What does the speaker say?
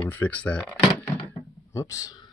And fix that. Whoops.